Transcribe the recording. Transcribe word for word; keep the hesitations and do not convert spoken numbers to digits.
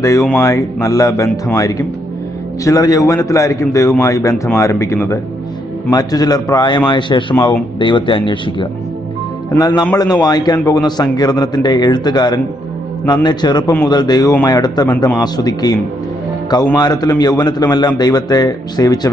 ദൈവവുമായി നല്ല ബന്ധമായിരിക്കും. ചിലർ യൗവനത്തിലായിരിക്കും ദൈവവുമായി ബന്ധം ആരംഭിക്കുന്നത്. മറ്റു ചിലർ പ്രായമായ ശേഷമാവും ദൈവത്തെ അന്വേഷിക്കുക. എന്നാൽ നമ്മളിന്ന് വായിക്കാൻ പോകുന്ന സങ്കീർത്തനത്തിന്റെ എഴുത്തുകാരൻ നന്നേ ചെറുപ്പം മുതൽ ദൈവവുമായി അടുത്ത ബന്ധം ആസ്വദിക്കുകയും കൗമാരത്തിലും യൗവനത്തിലുമെല്ലാം ദൈവത്തെ സേവിച്ച.